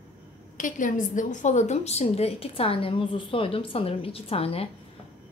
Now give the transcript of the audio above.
Keklerimizi de ufaladım. Şimdi 2 tane muzu soydum. Sanırım 2 tane.